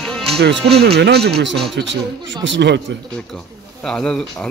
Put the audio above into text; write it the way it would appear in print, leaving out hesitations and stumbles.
근데 소리는 왜 나는지 모르겠어, 나 도대체. 슈퍼 슬로우 할 때. 그러니까. 안.